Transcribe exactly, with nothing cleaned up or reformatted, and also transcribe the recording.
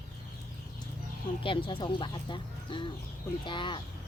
หอมแก้มซะสองบาทจ้ะอ้าวขอบคุณจ้า